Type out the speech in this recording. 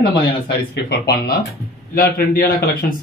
இந்த மாதிரியான சாரீஸ் ப்ரிஃபர் பண்ணலாம். எல்லா ட்ரெண்டியான கலெக்ஷன்ஸ்.